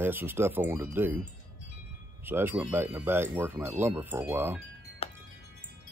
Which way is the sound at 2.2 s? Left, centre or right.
Centre.